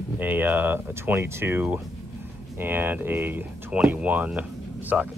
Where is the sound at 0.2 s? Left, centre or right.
Right.